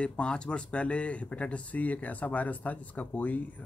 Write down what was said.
5 वर्ष पहले hepatitis C एक ऐसा वायरस था जिसका कोई